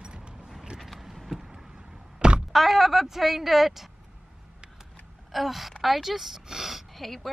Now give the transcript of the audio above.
I have obtained it. Ugh, I just hate